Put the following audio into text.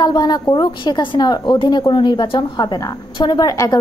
তালবাহানা করুক, শেখ হাসিনার অধীনে কোনো নির্বাচন হবে না। শনিবার 11।